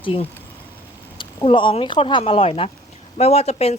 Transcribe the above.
จริง คุณละอองนี่เขาทำอร่อยนะ ไม่ว่าจะเป็น